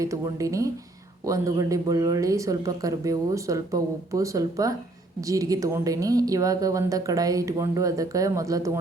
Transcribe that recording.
ತೊಗೊಂಡೀನಿ. ಒಂದು ಗಡ್ಡೆ ಬೆಳ್ಳುಳ್ಳಿ, ಸ್ವಲ್ಪ ಕರಿಬೇವು, ಸ್ವಲ್ಪ ಉಪ್ಪು, ಸ್ವಲ್ಪ ಜೀರಿಗೆ ತೊಗೊಂಡೀನಿ. ಇವಾಗ ಒಂದು ಕಡಾಯಿ ಇಟ್ಕೊಂಡು ಅದಕ್ಕೆ ಮೊದಲು ತೊಗೊಂಡು.